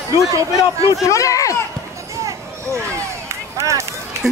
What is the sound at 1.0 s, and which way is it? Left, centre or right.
Speech, left.